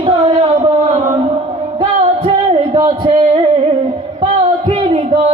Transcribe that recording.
দয়াবান। গাছে গাছে পাখির।